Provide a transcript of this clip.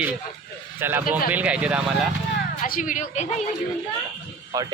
चला, बोंबील खायचे आम्हाला. अशी व्हिडिओ.